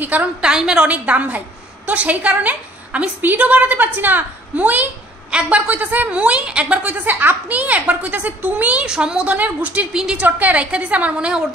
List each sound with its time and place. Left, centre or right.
0.0 s a woman's voice: right
0.5 s a woman's voice: centre
8.8 s a woman's voice: centre
9.9 s a woman's voice: centre
10.2 s a woman's voice: right